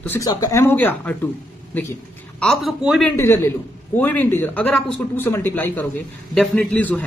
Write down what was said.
तो 6 आपका m हो गया और 2। देखिए आप जो कोई भी इंटीजर ले लो, कोई भी इंटीजर अगर आप उसको 2 से मल्टीप्लाई करोगे डेफिनेटली जो है।